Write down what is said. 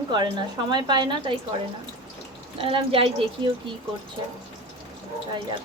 করে না, সময় পায় না তাই করে না। বললাম যাই দেখিও কি করছে। তাই।